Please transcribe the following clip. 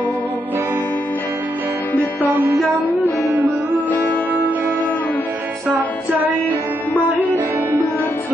ไม่ต้องยั้งมือสะใจ ไหมเมื่อเธ